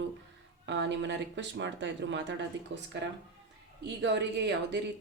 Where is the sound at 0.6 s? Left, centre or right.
Right.